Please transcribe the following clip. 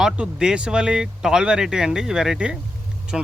నాటు దేశవాళీ tall variety అండి ఈ వెరైటీ. చూడండి.